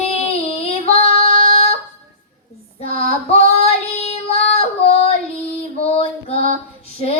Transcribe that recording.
Заболіла голівонька.